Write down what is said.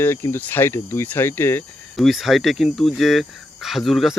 কিন্তু সাইডে দুই সাইডে কিন্তু যে খাজুর গাছের।